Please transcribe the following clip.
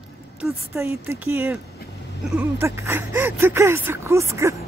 Тут стоит такая закуска.